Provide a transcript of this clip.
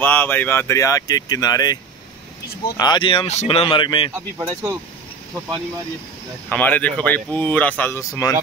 वाह भाई वाह, दरिया के किनारे आज ही हम सोनमर्ग में। अभी बड़ा इसको पानी मारिए। हमारे देखो भाई पूरा साजो सामान।